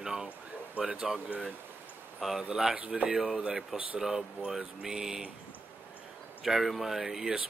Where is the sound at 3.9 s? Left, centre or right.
Centre.